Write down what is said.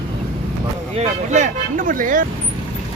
ఉండు మురళి.